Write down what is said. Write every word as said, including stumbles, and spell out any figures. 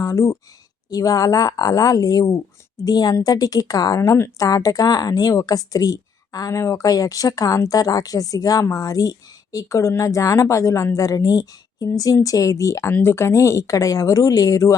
ఇవాళ అలా లేవు. దీనంతటికీ కారణం తాటక అనే ఒక స్త్రీ. ఆమె ఒక యక్ష కాంత రాక్షసిగా మారి ఇక్కడున్న జానపదులందరినీ హింసించేది. అందుకనే ఇక్కడ ఎవరూ లేరు.